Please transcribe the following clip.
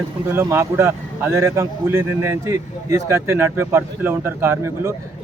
మాకు కూడా అదే రకం కూలీ నిర్ణయించి తీసుకొస్తే నడిపే పరిస్థితిలో ఉంటారు కార్మికులు.